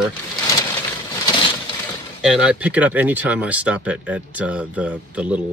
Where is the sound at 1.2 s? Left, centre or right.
Centre.